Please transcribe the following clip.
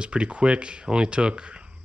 Was pretty quick, only took